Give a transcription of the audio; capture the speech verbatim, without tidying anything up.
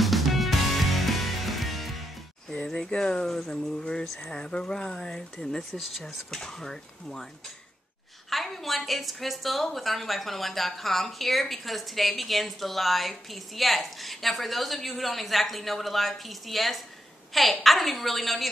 There they go. The movers have arrived, and this is just for part one. Hi everyone, it's Crystal with Army Wife one oh one dot com here because today begins the live P C S. Now for those of you who don't exactly know what a live P C S, hey, I don't even really know neither.